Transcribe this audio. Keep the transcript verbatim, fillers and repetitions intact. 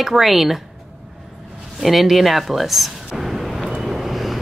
Rain in Indianapolis.